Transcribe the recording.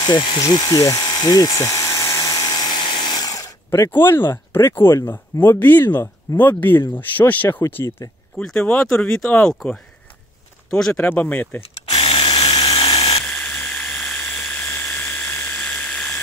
Жуки. Дивіться. Прикольно? Прикольно. Мобільно? Мобільно. Що ще хотіти? Культиватор від Алко. Тоже треба мити.